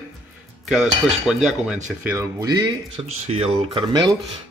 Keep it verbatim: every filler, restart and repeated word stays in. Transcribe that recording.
Que després, quan ja comenci a fer el bullir, saps? Si el caramel,